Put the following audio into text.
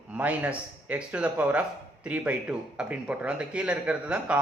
Minus x to the power of 3 by 2 அப்படின்னு போட்டுறோம். அந்த கீழே இருக்கிறது தான்.